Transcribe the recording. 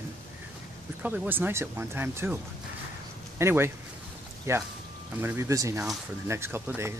Which probably was nice at one time too. Anyway, yeah, I'm going to be busy now for the next couple of days.